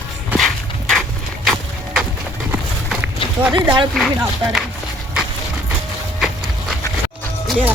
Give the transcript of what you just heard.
Sorry, દારૂ પીવીને આવતા રહે. લે.